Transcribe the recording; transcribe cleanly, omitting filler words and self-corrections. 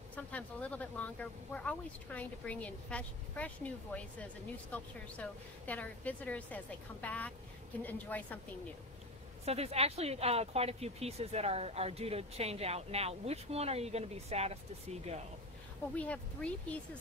Sometimes a little bit longer. We're always trying to bring in fresh, fresh new voices and new sculptures so that our visitors, as they come back, can enjoy something new. So there's actually quite a few pieces that are due to change out now. Which one are you going to be saddest to see go? Well, we have three pieces.